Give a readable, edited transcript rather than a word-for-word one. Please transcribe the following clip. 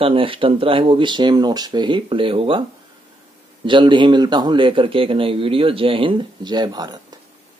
Next अंतरा है वो भी सेम नोट्स पे ही प्ले होगा। जल्द ही मिलता हूं लेकर के एक नई वीडियो। जय हिंद, जय भारत।